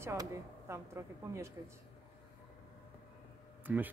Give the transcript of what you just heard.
Chciałaby tam trochę pomieszkać. Myślę.